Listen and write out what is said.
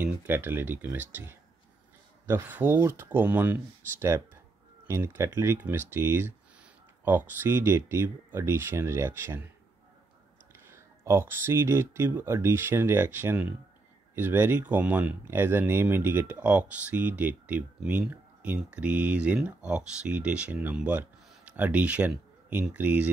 In catalytic chemistry. The fourth common step in catalytic chemistry is oxidative addition reaction. Oxidative addition reaction is very common, as the name indicates. Oxidative mean increase in oxidation number, addition increase.